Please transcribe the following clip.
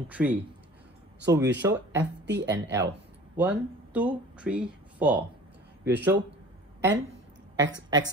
3. So we'll show FTNL. 1, 2, 3, 4. We'll show N, X, X,